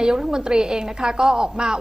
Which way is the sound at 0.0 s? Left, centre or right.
Centre.